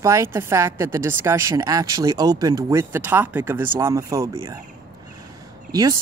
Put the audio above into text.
Despite the fact that the discussion actually opened with the topic of Islamophobia.